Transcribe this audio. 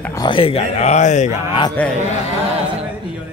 Oiga, oiga, oiga.